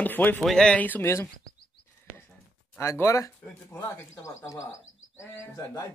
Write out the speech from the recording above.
Foi, é isso mesmo. Agora. Eu entrei por lá, que aqui tava.